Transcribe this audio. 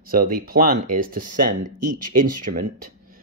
So the plan is to send each instrument